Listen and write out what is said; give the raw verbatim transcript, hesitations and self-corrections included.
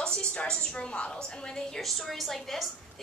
See stars as role models, and when they hear stories like this, they